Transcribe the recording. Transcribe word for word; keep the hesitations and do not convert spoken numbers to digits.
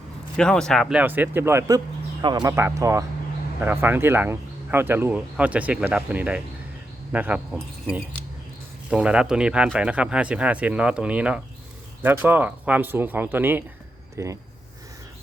คือเฮาฉาบแล้วเสร็จเรียบร้อยปุ๊บเฮาก็มาปาดท่อแล้วก็ฟังที่หลังเฮาจะรู้เฮาจะเช็คระดับตัวนี้ได้ นะครับผมนี่ ตรงระดับตัวนี้ผ่านไปนะครับ ห้าสิบห้า เซนเนาะตรงนี้เนาะ แล้วก็ความสูงของตัวนี้ทีนี้